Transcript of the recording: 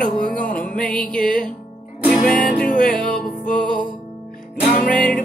We're gonna make it. We've been through hell before, and I'm ready to.